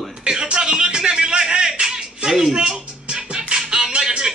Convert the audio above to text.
Her brother looking at me like, hey, fuck bro. I'm like,